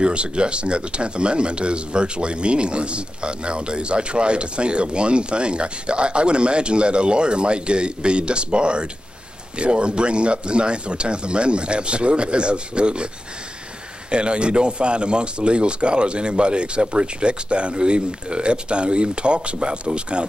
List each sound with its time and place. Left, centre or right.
0.0 s speech: right
14.1 s speech: right